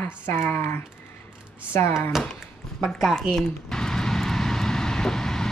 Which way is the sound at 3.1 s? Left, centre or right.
Centre.